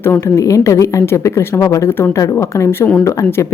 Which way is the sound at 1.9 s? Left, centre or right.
Left.